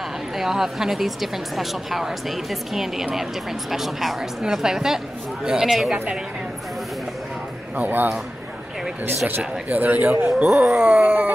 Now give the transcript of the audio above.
They all have kind of these different special powers. They eat this candy and they have different special powers. You want to play with it? Yeah, I know you've got that in your hands. Oh, wow. Here, we can do it like that. Yeah, there we go.